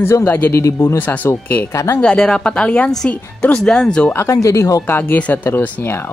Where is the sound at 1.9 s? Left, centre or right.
Centre.